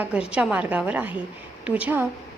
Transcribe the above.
घरच्या मार्गावर आहे. तुझ्या.